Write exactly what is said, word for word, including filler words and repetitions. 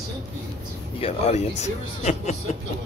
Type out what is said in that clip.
You got an audience.